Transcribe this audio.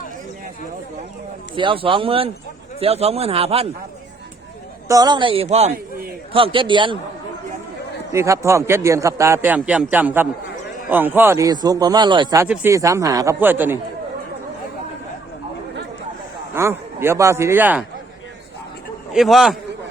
เสียว20,000เสียว25,000ต่อรองได้อีกพร้อมท้อง7 เดือน นี่ครับท้อง7 เดือนครับตาแต้มแก้มจ้ำครับอ่องข้อดีสูงประมาณ134 35ครับกล้วยตัวนี้เอาเดี๋ยวบาวศรีริยาอีพอ